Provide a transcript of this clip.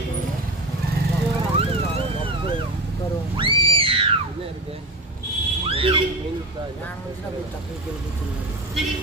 என்ன இருக்கு?